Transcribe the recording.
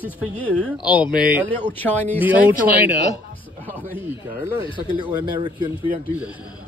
This is for you. Oh, mate. A little Chinese the old China. Box. Oh, there you go. Look, it's like a little American. We don't do those anymore.